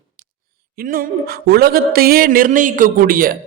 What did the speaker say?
இன்னும் உலகத்தையே நிர்ணயிக்கக்கூடிய